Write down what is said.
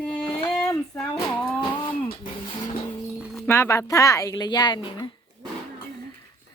มสาวหอมอีหลี มาบัดท่าอีกแล้วยายนี่นะ